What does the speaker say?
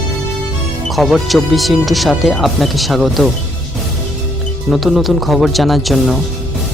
খবর 24 ইন্টুর সাথে আপনাকে স্বাগত। নতুন নতুন খবর জানার জন্য।